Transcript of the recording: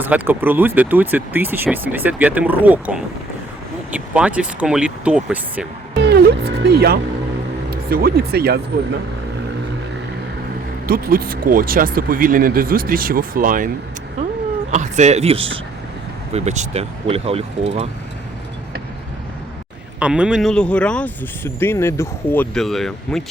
Згадка про Луцьк датується 1085 роком у Іпатівському літописі. Луцьк не я. Сьогодні це я згодна. Тут Луцько, час уповільнений до зустрічі в офлайн. А, це вірш. Вибачте, Ольга Ольхова. А ми минулого разу сюди не доходили. Ми